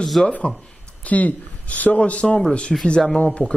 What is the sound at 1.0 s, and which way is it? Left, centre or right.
A man's voice, left.